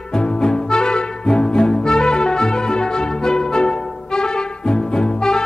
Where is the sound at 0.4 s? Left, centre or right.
Centre.